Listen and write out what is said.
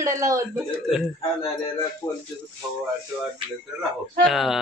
लावत बस. खाणाऱ्याला कोणतंच खाऊ असं वाटलं तर राहो. हा.